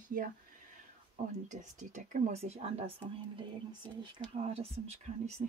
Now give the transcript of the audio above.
Hier. Und die Decke muss ich andersrum hinlegen, sehe ich gerade, sonst kann ich es nicht.